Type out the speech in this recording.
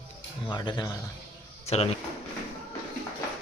वाटत आहे मला. चला.